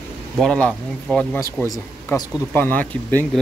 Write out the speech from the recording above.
Bora lá, vamos falar de mais coisa. Cascudo Panaque bem grande.